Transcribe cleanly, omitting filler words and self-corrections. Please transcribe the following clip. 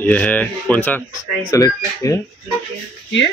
ये है कौन सा सेलेक्ट ये?